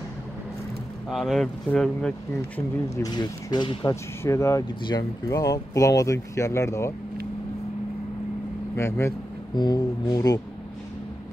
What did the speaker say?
Yani bitirebilmek mümkün değil gibi gözüküyor. Birkaç kişiye daha gideceğim gibi ama bulamadığım yerler de var. Mehmet Muru.